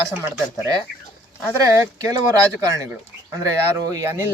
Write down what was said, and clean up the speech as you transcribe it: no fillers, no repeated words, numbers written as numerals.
ವಾಸ ಮಾಡ್ತಾ ಇರ್ತಾರೆ. ಆದರೆ ಕೆಲವು ರಾಜಕಾರಣಿಗಳು ಅಂದರೆ ಯಾರು ಈ ಅನಿಲ್.